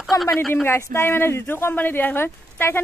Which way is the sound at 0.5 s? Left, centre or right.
Left.